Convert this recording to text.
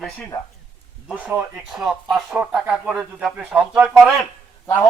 বেশি না, 200, 100, 500 টাকা করে যদি আপনি সঞ্চয় করেন তাহলে।